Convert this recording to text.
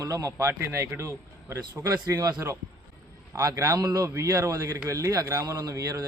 మా పార్టీ నాయకుడు మరి సుకల శ్రీనివాసరావు ఆ గ్రామంలో విఆర్ఓ దగ్గరికి వెళ్ళి, ఆ గ్రామంలో ఉన్న విఆర్ఓ.